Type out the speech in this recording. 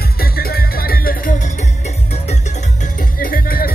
If you know your body look good. If you know your